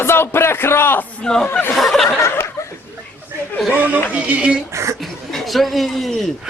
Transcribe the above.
Сказав прекрасно. Ну, і. Що і?